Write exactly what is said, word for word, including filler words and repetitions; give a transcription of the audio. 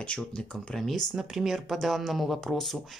Почетный компромисс, например, по данному вопросу.